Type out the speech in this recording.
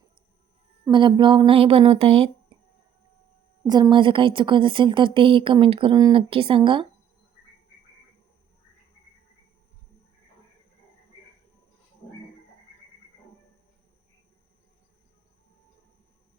मला ब्लॉग नाही बनवता येत. जर माझं काही चुकत असेल तर तेही कमेंट करून नक्की सांगा.